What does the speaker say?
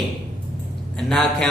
အနာခံ